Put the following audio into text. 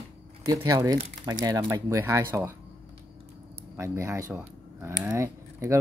Tiếp theo đến mạch này là mạch 12 sò. Mạch 12 sò. Đấy. Thì các